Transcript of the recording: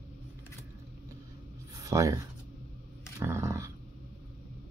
Fire.